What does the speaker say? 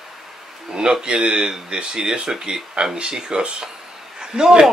No quiere decir eso que a mis hijos No.